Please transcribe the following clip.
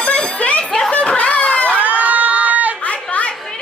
Number 6 gets the prize!